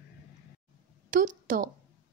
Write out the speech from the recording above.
Tutto.